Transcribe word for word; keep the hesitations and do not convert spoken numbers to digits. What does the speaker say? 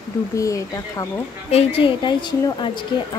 ডুবিয়ে এটা খাবো। এই যে এটাই ছিল আজকে।